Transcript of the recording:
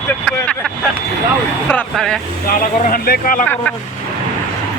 रताळ्या. काला करून आणले, काला करून.